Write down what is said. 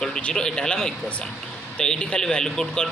To 0। ଏଇଟା ହେଲା ମୋ ଇକ୍ୱେସନ୍। ତ ଏଇଠି ଖାଲି ଭ୍ୟାଲୁ ପୁଟ୍।